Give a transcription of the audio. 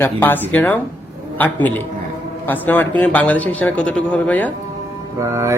5 গ্রাম 8 মিলি। হ্যাঁ। 5 গ্রাম 8 মিলি বাংলাদেশের হিসাবে কতটুকু হবে ভাইয়া? প্রায়।